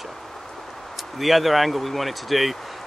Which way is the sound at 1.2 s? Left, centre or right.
Centre.